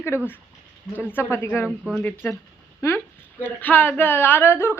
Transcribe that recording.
इकडे बस, चल चपाती गरम करून दे, चल. हम्म? हा ग, अरे दूर.